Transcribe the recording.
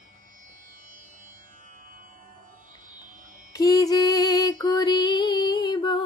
কি যে করিব।